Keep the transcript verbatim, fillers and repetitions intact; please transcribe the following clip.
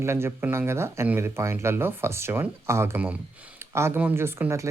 అని చెప్పుకున్నాం కదా, ఎనిమిది పాయింట్లలో ఫస్ట్ వన్ ఆగమం. ఆగమం చూసుకున్నట్లయితే.